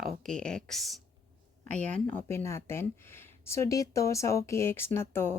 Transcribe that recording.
OKX. Ayan, open natin. So dito sa OKX na to,